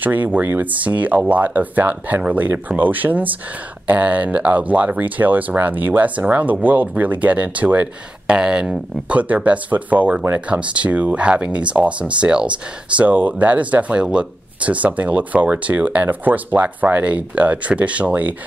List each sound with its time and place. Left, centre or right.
0.0 s speech: right
8.4 s speech: centre